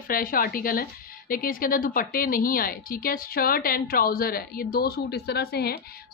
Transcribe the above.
Fresh article है, लेकिन इसके अंदर दुपट्टे नहीं आए, ठीक है। Shirt and trouser है, ये दो सूट इस तरह से हैं।